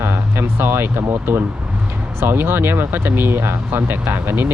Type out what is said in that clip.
แอมซอยกับโมตุล สองยี่ห้อนี้มันก็จะมีความแตกต่างกันนิด